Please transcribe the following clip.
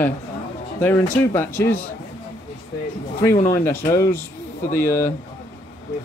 They were in two batches, 319-0s for the.